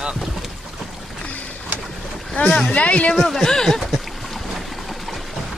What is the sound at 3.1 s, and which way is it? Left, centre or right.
Speech, centre.